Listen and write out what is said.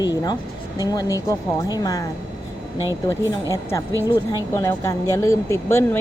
4 เนาะในงวดนี้ก็ขอให้มา ในตัวที่น้องแอดจับวิ่งรูดให้ก็แล้วกัน อย่าลืมติดเบิ้ลไว้